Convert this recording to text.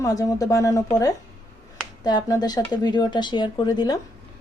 মাঝে মধ্যে বানানো পরে, তাই আপনাদের সাথে ভিডিওটা শেয়ার করে দিলাম।